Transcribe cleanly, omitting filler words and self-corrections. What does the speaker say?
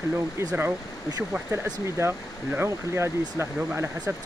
لهم يزرعوا ويشوفوا حتى الاسمده، العمق اللي غادي يصلح لهم على حسب.